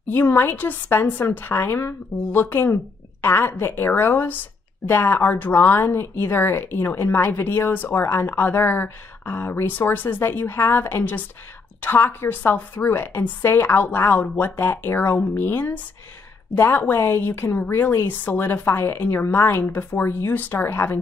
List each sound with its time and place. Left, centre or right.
0.1 s speech: left